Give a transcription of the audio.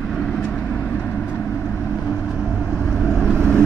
(no speech)